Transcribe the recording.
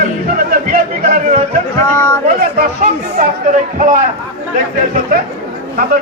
পিছনে যে VIP gallery রয়েছে, সেটি কিন্তু দর্শক কিন্তু আজকের এই খেলায় দেখতে এসেছে। তাদের।